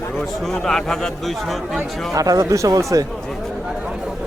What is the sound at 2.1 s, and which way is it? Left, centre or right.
Speech, right.